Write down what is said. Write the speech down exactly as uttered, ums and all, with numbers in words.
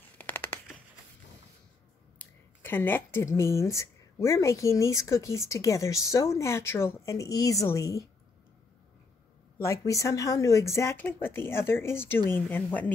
Connected means we're making these cookies together so natural and easily, like we somehow knew exactly what the other is doing and what